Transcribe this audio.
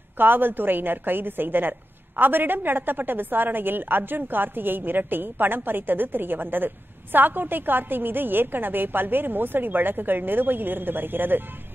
காவல்துறையினர் கைது செய்தனர். அவரிடம் நடத்தப்பட்ட விசாரணையில் அர்ஜுன் கார்த்தியை மிரட்டி பணம் பறித்தது தெரியவந்தது. சாக்கோட்டை கார்த்தி மீது ஏற்கனவே பல்வேறு மோசடி வழக்குகள் நிலுவையில் இருந்து வருகிறது.